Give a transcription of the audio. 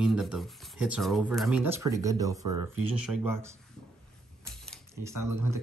Mean that the hits are over. I mean, that's pretty good though for a Fusion Strike box. Can you stop looking at the